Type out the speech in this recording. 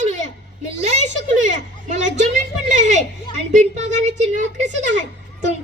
मी लय शिकलोया, मला जमीन पण लय आहे आणि बिनपगाराची नोकरी सुद्धा आहे. तुम.